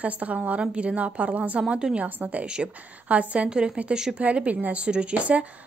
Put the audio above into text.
Xəstəxanaların birinə aparılan zaman dünyasını dəyişib. Hadisəni törətməkdə şübhəli bilinən sürücü isə